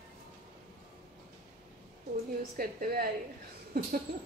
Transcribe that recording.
Phone use करते हुए आ रही है।